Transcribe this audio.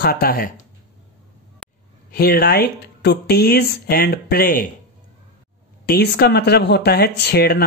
खाता है। He liked to tease and play. Tease का मतलब होता है छेड़ना।